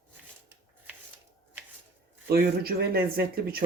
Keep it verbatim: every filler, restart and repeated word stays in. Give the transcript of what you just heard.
Doyurucu ve lezzetli bir çorba.